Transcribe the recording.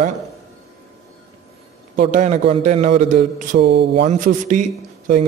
போட்டால் எனக்கு வந்துட்டு என்ன வருது? ஸோ 150. ஸோ இங்கே.